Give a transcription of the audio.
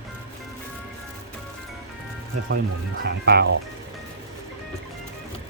ค่อยๆหมุนหางปลาออก